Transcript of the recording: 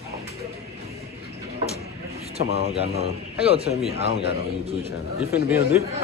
She tell me I don't got no. I gonna tell me I don't got no YouTube channel. You finna be on this?